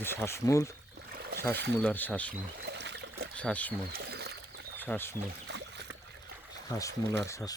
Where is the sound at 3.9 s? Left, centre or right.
Right.